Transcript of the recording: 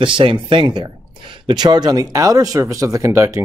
The same thing there. The charge on the outer surface of the conducting